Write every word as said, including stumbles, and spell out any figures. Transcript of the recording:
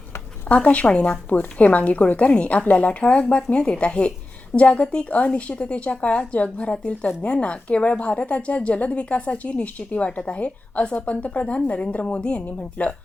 आकाशवाणी नागपूर, हेमांगी कुलकर्णी आपल्याला ठळक बातम्या देत आहे. जागतिक अनिश्चिततेच्या काळात जगभरातील तज्ज्ञांना केवळ भारताच्या जलद विकासाची निश्चिती वाटत आहे, असं पंतप्रधान नरेंद्र मोदी यांनी म्हटलं.